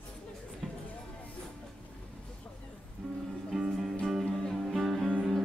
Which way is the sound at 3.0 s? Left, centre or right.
Centre.